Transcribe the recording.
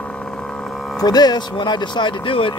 For this, when I decide to do it,